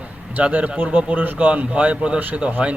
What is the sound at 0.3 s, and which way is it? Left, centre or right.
A man's voice, right.